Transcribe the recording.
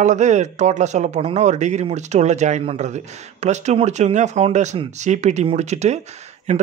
அல்லது டோட்டலாக சொல்ல போனோம்னா ஒரு டிகிரி முடிச்சுட்டு உள்ளே ஜாயின் பண்ணுறது. +2 முடித்தவங்க ஃபவுண்டேஷன் சிபிடி முடிச்சுட்டு.